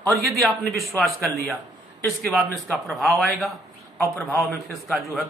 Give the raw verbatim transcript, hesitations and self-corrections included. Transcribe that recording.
और यदि आपने विश्वास कर लिया, इसके बाद में इसका प्रभाव आएगा और प्रभाव में फिर इसका जो है।